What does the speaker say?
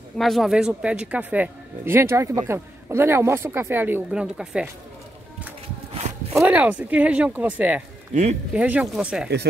Mais uma vez o pé de café. Gente, olha que bacana. Ô Daniel, mostra o café ali, o grão do café. Ô Daniel, que região que você é? Hum? Que região que você é? Eu sou